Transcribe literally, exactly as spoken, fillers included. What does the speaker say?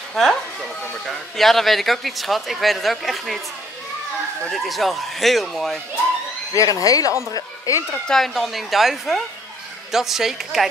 Huh? Is allemaal voor elkaar? Ja, dat weet ik ook niet, schat. Ik weet het ook echt niet. Maar dit is wel heel mooi. Weer een hele andere intratuin dan in Duiven. Dat zeker. Kijk.